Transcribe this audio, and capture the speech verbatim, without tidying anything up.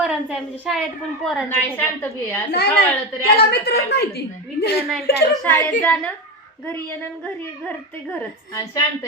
पोरांचं आहे, म्हणजे शाळेत पण पोरांचं. नाही, शांत बी आहे. असं नाही, नाही, खवळलं तरी अजिबात त्याला मित्रच नाही काय बोलत नाही. मित्र नाही काय नाही. शाळेत जाणं, घरी येणं आणि घरी घर ते घरच. आणि शांत.